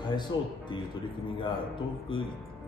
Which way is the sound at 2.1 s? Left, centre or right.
Left.